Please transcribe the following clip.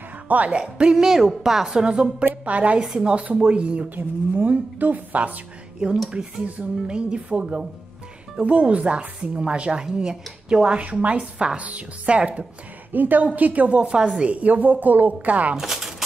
Olha, primeiro passo, nós vamos preparar esse nosso molhinho, que é muito fácil. Eu não preciso nem de fogão. Eu vou usar assim uma jarrinha que eu acho mais fácil, certo? Então, o que que eu vou fazer? Eu vou colocar.